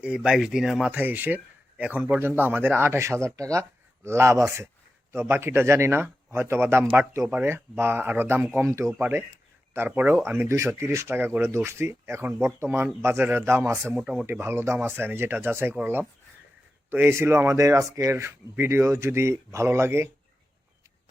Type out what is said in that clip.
এই 22 দিনের মাথায় এসে এখন পর্যন্ত আমাদের 28,000 টাকা লাভ আছে। তো বাকিটা জানি না, হয়তো বা দাম বাড়তেও পারে বা আরও দাম কমতেও পারে। তারপরেও আমি 230 টাকা করে ধরছি। এখন বর্তমান বাজারের দাম আছে, মোটামুটি ভালো দাম আছে, আমি যেটা যাচাই করলাম। তো এই ছিল আমাদের আজকের ভিডিও। যদি ভালো লাগে।